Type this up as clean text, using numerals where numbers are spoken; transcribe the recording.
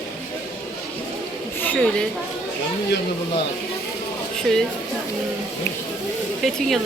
Şöyle Canlı canlı bunlar. Şöyle petunyalı.